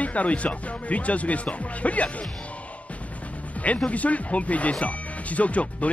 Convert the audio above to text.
따로 있어 뒷좌석에서도 편리하게. 엔터기술 홈페이지에서 지속적 노래.